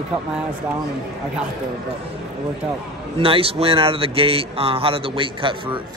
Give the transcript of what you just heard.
Cut my ass down and I got there, but it worked out. Nice win out of the gate. How did the weight cut for